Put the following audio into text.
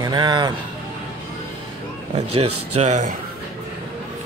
Out. I just.